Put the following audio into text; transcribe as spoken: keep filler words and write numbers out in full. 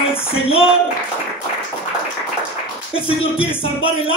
El Señor. El Señor quiere salvar el